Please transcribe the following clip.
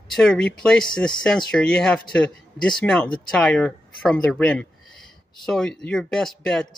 To replace the sensor, you have to dismount the tire from the rim. So your best bet